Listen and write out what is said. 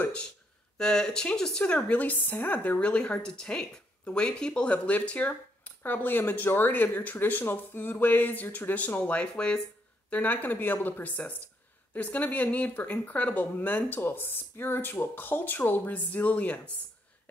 The changes too, they're really sad. They're really hard to take. The way people have lived here, probably a majority of your traditional foodways, your traditional lifeways, they're not going to be able to persist. There's going to be a need for incredible mental, spiritual, cultural resilience.